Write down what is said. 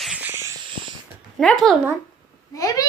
Ne yapalım lan? Ne bileyim.